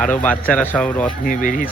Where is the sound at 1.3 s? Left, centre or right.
Left.